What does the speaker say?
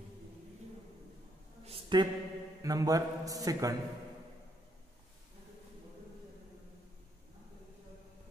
Step number second.